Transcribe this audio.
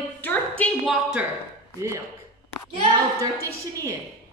Dirty water. Yuck. You're all dirty, Sinead.